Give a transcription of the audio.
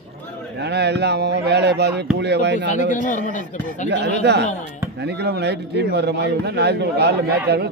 ஏன்னா எல்லாம் அவன் வேலையை பார்த்து கூலியை வாங்கினா அதுதான் சனிக்கிழமை நைட்டு டீம் வர்ற மாதிரி இருந்தால் ஞாயிற்றுக்கிழமை காலைல மேட்ச் ஆடுவோம்.